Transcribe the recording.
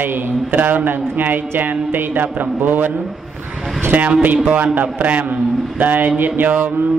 ត្រូវនឹងថ្ងៃច័ន្ទទី19 ឆ្នាំ2015 ដែលញាតិញោម។